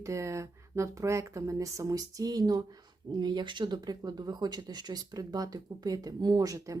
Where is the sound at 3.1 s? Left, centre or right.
Right.